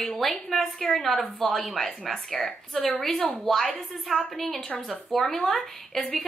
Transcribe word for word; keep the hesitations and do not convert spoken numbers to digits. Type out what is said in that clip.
Length mascara, not a volumizing mascara. So the reason why this is happening in terms of formula is because